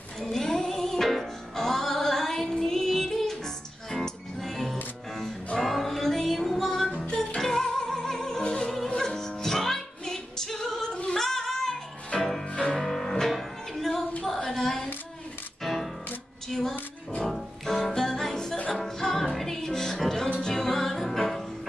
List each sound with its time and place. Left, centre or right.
0.2 s music: centre
8.6 s music: centre
11.1 s singing: centre
12.2 s music: centre
12.4 s music: left
12.7 s music: centre
14.5 s child singing: centre
15.6 s music: centre
16.4 s a sound: centre
17.2 s music: centre